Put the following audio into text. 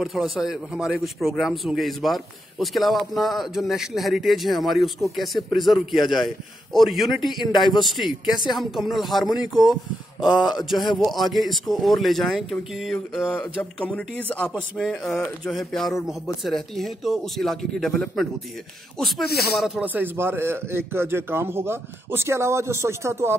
थोड़ा सा हमारे कुछ प्रोग्राम्स होंगे इस बार। उसके अलावा अपना जो नेशनल हेरिटेज है हमारी, उसको कैसे प्रिजर्व किया जाए और unity in diversity, कैसे हम कम्युनल हार्मोनी को जो है वो आगे इसको और ले जाएं, क्योंकि जब कम्युनिटीज़ आपस में जो है प्यार और मोहब्बत से रहती हैं तो उस इलाके की डेवलपमेंट होती है। उस पर भी हमारा थोड़ा सा इस बार एक जो काम होगा। उसके अलावा जो स्वच्छता तो आप।